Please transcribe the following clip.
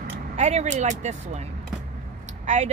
I didn't really like this one. I